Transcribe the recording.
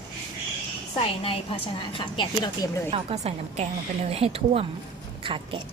ใส่ในภาชนะขาแกะที่เราเตรียมเลย เราก็ใส่น้ำแกงลงไปเลยให้ท่วมขาแกะ